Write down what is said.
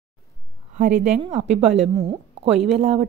හරි, දැන් අපි බලමු කොයි වෙලාවට.